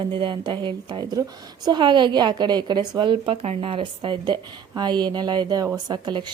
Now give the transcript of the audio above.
ಬಂದಿದೆ ಅಂತ ಹೇಳ್ತಾ ಇದ್ರು. ಸೊ ಹಾಗಾಗಿ ಆ ಕಡೆ ಈ ಕಡೆ ಸ್ವಲ್ಪ ಕಣ್ಣಾರಿಸ್ತಾ ಇದ್ದೆ, ಏನೆಲ್ಲ ಇದೆ ಹೊಸ ಕಲೆಕ್ಷನ್.